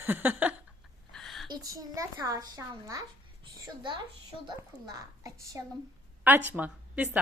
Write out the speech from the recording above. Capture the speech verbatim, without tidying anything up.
İçinde tavşan var. Şu da şu da kulağı. Açalım. Açma. Bir saniye.